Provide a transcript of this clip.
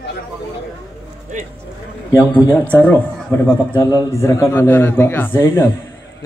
Yang punya caroh kepada Bapak Jalal diserahkan oleh Mbak Zainab.